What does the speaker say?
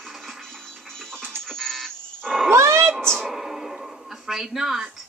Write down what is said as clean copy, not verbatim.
What? Afraid not.